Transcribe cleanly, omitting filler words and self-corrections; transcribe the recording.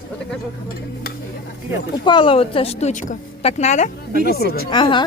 Упала оця штучка. Так надо? Ага.